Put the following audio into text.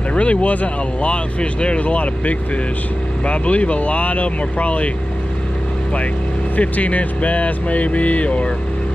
There really wasn't a lot of fish there. There's a lot of big fish, but I believe a lot of them were probably like 15-inch bass maybe, or